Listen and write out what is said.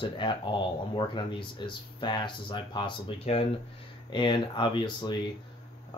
At all. I'm working on these as fast as I possibly can, and obviously